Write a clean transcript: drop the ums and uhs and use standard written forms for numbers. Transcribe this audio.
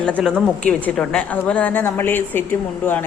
വെള്ളത്തിലൊന്ന് മുക്കി വെച്ചിട്ടുണ്ട്. അതുപോലെ തന്നെ നമ്മൾ ഈ സെറ്റ് മുണ്ടുവാണ്.